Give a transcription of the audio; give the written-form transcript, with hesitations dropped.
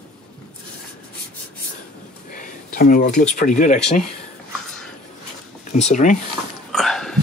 Tell me what, it looks pretty good actually, considering.